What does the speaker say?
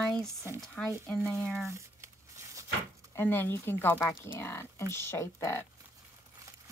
Nice and tight in there. And then you can go back in and shape it.